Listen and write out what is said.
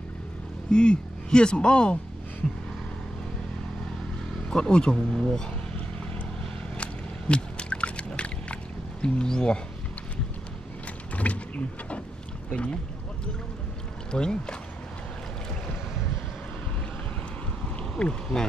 អីហៀសម្បោគាត់អូយវ៉ា ពេញ ពេញ ណែ។